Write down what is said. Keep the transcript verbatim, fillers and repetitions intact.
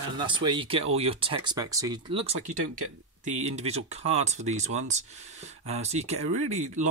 And that's where you get all your tech specs. So it looks like you don't get the individual cards for these ones. Uh, so you get a really long